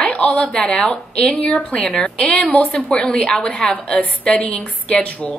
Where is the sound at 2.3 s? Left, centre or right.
Left.